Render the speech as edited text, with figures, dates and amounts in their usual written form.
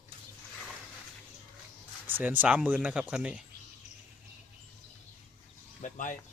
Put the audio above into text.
130,000นะครับคันนี้ แบบไม้